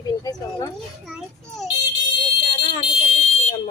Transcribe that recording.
খাইছো না? না, আমি সাথে ছিলাম।